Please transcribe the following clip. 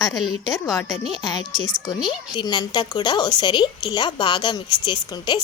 అర లీటర్ వాటర్ని యాడ్ చేసుకొని దీన్నంతా కూడా ఒకసారి ఇలా బాగా మిక్స్ చేసుకుంటే.